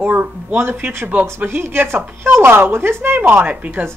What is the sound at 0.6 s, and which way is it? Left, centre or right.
A woman's voice, right.